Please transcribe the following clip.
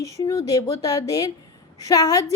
বিষ্ণু দেবতাদের সাহায্যে।